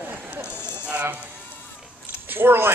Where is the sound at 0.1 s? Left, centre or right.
Right.